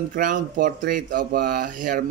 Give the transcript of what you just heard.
Crown portrait of Her.